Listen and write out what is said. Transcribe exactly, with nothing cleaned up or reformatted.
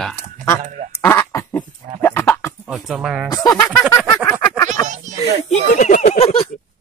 Ojo, Mas.